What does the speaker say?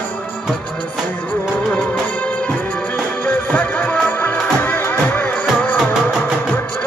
बदनसीबों, बेटी के संग अपने सीने को।